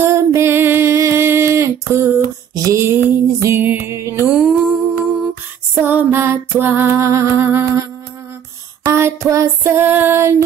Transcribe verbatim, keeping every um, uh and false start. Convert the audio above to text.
Maître Jésus, nous sommes à toi, à toi seul.